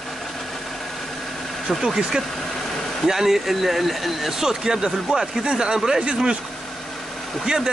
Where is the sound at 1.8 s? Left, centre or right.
Centre.